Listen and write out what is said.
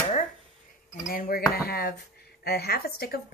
And then we're going to have a half a stick of